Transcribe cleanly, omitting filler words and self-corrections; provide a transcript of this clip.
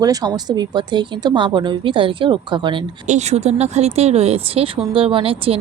সমস্ত বিপদ থেকে কিন্তু মা বনবিবি তাদেরকে রক্ষা করেন। এই সুধন্যখালিতেই রয়েছে সুন্দরবনের চেনা।